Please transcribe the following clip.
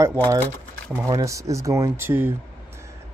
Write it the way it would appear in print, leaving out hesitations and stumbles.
Wire on my harness is going to